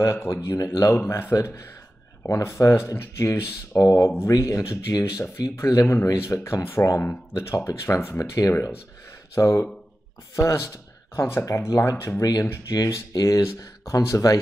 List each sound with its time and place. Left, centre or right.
0.0 s speech: left
2.2 s speech: left
7.5 s speech: left
12.2 s speech: left